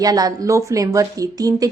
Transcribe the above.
याला लो फ्लेमवरती 3 ते